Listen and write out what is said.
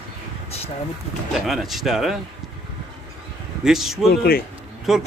Tishlari Mana tishlari. Necha tish bo'ldi? To'rt kurak. 4.